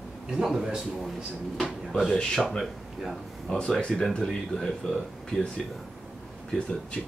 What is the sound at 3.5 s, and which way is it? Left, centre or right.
Speech, centre.